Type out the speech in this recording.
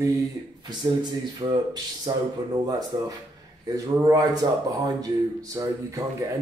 The facilities for soap and all that stuff is right up behind you, so you can't get